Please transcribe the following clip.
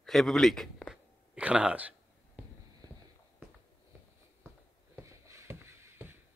Geen publiek. Ik ga naar huis.